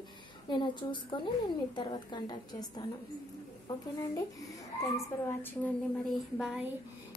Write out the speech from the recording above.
నేను అది చూసుకొని నేను మీకు తర్వాత కాంటాక్ట్ చేస్తాను. ఓకేనండి, thanks for watching అండి. మరి బాయ్.